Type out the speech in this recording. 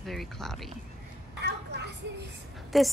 Very cloudy. This